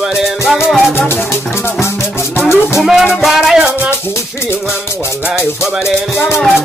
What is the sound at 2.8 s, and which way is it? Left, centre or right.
Speech, centre.